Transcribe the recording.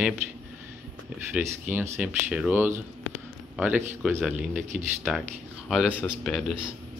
Sempre fresquinho, sempre cheiroso. Olha que coisa linda, que destaque. Olha essas pedras.